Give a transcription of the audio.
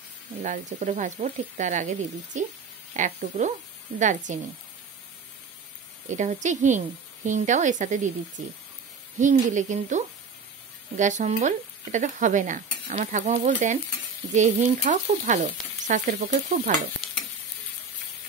লালচে করে ভাজবো, ঠিক তার আগে দিয়ে দিচ্ছি এক টুকরো দারচিনি। এটা হচ্ছে হিং, হিংটাও এর সাথে দিয়ে দিচ্ছি। হিং দিলে কিন্তু গ্যাস অম্বল এটাতে হবে না। আমার ঠাকুমা বলতেন যে হিং খাওয়া খুব ভালো, স্বাস্থ্যের পক্ষে খুব ভালো।